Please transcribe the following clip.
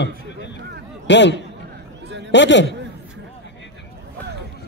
Бол. Отур.